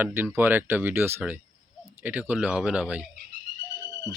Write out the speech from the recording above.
8 দিন পর একটা ভিডিও ছাড়ে। এটা করলে হবে না ভাই।